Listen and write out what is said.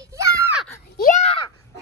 Yeah! Yeah!